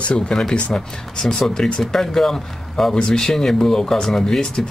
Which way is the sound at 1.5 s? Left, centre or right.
Centre.